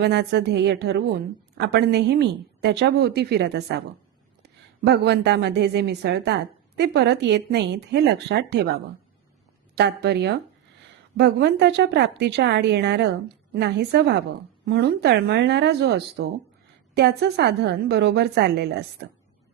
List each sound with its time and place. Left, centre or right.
0.0 s a woman's voice: right